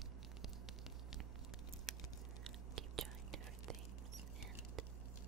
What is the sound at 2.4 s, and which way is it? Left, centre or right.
Whispering, right.